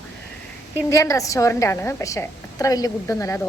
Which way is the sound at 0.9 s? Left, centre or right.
Centre.